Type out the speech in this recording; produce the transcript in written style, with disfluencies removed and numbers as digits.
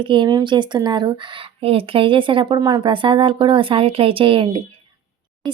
ఏమేమి చేస్తున్నారు. ట్రై చేసేటప్పుడు మన ప్రసాదాలు కూడా ఒకసారి ట్రై చేయండి.